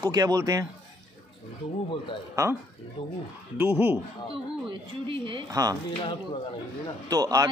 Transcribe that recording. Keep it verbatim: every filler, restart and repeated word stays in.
को क्या बोलते हैं? दुगू बोलता है। हाँ, दुगू। दुहू। दुगू है, चूड़ी है। हाँ, तो।